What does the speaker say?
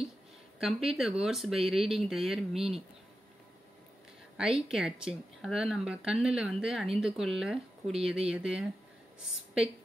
Complete the words by reading their meaning. Eye catching, அதாவது நம்ம கண்ணில் வந்து அணிந்து கொள்ளக்கூடியது எது?